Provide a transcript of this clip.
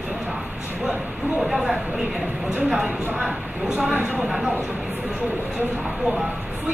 挣扎。请问，如果我掉在河里面，我挣扎了游上岸，游上岸之后，难道我就没资格说我挣扎过吗？所以。